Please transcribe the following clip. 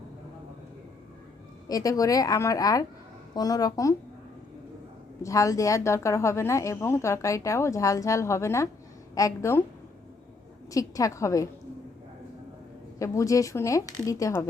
এতে করে আমার আর কোনো রকম ঝাল দেওয়ার দরকার হবে না এবং তরকারিটাও ঝাল ঝাল হবে না, একদম ঠিকঠাক হবে। বুঝে শুনে দিতে হবে।